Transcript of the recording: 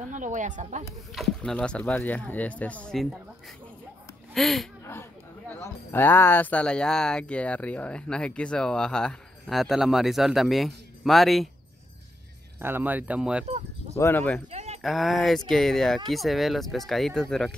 Yo no lo voy a salvar. No lo va a salvar ya, este es Cindy. Ah, hasta la Jackie allá arriba, no se quiso bajar. Ahí está la Marisol también. Mari. Ah, la Mari está muerta. Bueno, pues. Ah, es que de aquí se ven los pescaditos, pero aquí.